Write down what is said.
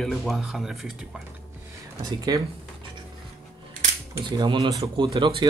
151. Así que consigamos nuestro cúter oxidado.